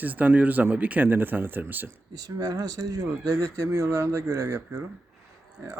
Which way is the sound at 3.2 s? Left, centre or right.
Right.